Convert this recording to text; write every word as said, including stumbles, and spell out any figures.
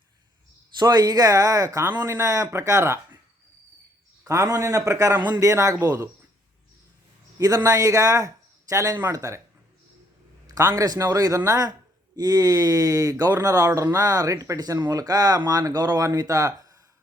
So ಈಗ ಕಾನೂನಿನ ಪ್ರಕಾರ ಕಾನೂನಿನ ಪ್ರಕಾರ ಮುಂದೇನಾಗ್ಬೋದು? ಇದನ್ನು ಈಗ ಚಾಲೆಂಜ್ ಮಾಡ್ತಾರೆ ಕಾಂಗ್ರೆಸ್ನವರು. ಇದನ್ನು, ಈ ಗವರ್ನರ್ ಆರ್ಡ್ರನ್ನ ರಿಟ್ ಪಿಟಿಷನ್ ಮೂಲಕ ಮಾನ್ ಗೌರವಾನ್ವಿತ.